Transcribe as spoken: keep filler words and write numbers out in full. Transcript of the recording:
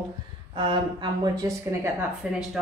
Um, and we're just gonna get that finished off.